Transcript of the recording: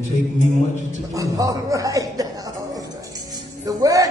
Take me much to do. All right. All right. The word.